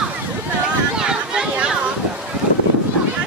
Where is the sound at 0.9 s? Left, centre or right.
Centre.